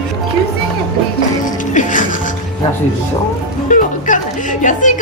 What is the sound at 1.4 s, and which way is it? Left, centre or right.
Music, left.